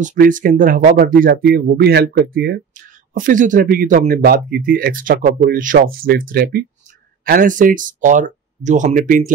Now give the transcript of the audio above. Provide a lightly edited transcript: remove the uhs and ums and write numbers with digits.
Space के अंदर हवा भर दी जाती है, वो भी हेल्प करती है। और फिजियोथेरेपी की तो हमने बात की थी, extra corporeal shock wave therapy, NSAIDs और जो हमने पेन।